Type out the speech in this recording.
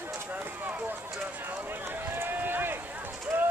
Keep walking, Grafton, all the way.